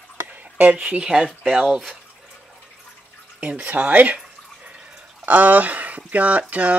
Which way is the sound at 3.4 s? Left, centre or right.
Right.